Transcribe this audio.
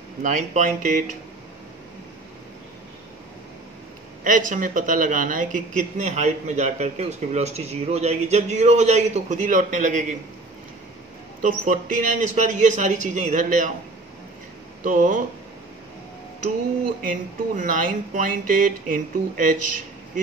9.8 h हमें पता लगाना है कि कितने हाइट में जाकर के उसकी वेलोसिटी जीरो हो जाएगी। जब जीरो हो जाएगी तो खुद ही लौटने लगेगी। तो 49 स्क्वायर, ये सारी चीज़ें इधर ले आओ, तो 2 into 9.8 into h।